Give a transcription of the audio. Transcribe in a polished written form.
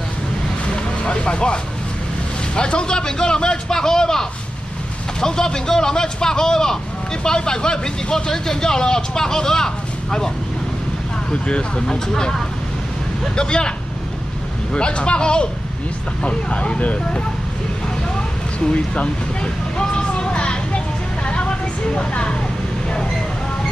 来100块，来葱抓饼哥，人要100块的吧？葱抓饼哥，人要100块的吧？一包100块，平底锅煎煎就好了，100块得啊，来不？不觉得神秘？要不要啦？你会来100块。你少来了，出一张嘴。